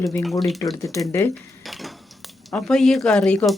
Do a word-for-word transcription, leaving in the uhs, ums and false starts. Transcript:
ഉലുവയും കൂടി ഇട്ട് കൊടുത്തിട്ടുണ്ട്. അപ്പോൾ ഈ കറിക്കൊക്കെ.